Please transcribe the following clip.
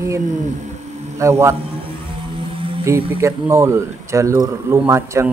Ingin lewat di piket 0 jalur Lumajang.